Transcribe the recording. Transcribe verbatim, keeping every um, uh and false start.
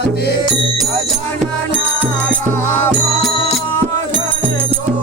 Gajanana.